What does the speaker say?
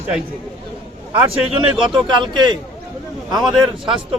চাইছে। আর সেই জন্যই গতকালকে আমাদের স্বাস্থ্য।